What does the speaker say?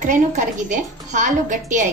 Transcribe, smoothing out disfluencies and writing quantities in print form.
ಸಕ್ಕರೆನೂ ಕರಗಿದೆ, ಹಾಲು ಗಟ್ಟಿಯಾಗಿದೆ.